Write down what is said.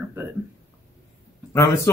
But It's still